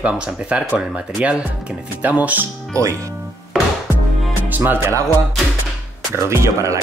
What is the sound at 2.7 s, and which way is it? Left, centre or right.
Speech, right.